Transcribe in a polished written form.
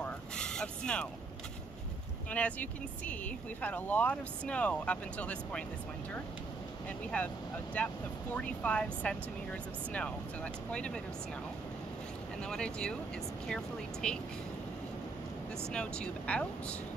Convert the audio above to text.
Of snow. And as you can see, we've had a lot of snow up until this point this winter, and we have a depth of 45 centimeters of snow, so that's quite a bit of snow. And then what I do is carefully take the snow tube out.